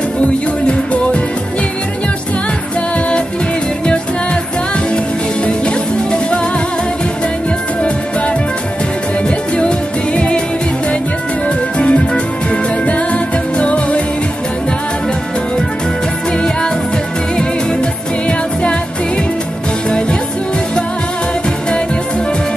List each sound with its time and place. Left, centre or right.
9.6 s music: left
11.4 s music: left